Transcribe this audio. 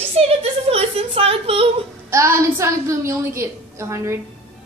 You say that this is what is in Sonic Boom? In Sonic Boom, you only get 100.